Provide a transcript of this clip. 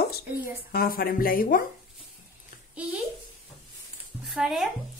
I ja està. Agafarem l'aigua. I farem.